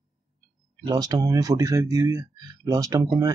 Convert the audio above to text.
Last term हमें 45 दी हुई है। लास्ट टर्म को मैं